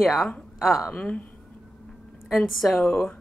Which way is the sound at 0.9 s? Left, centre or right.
Left.